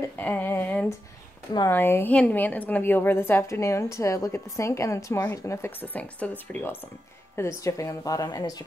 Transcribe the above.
And my handyman is going to be over this afternoon to look at the sink, and then tomorrow he's going to fix the sink. So that's pretty awesome because it's dripping on the bottom and it's dripping.